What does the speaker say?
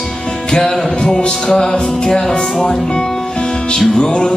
Got a postcard from California. She wrote a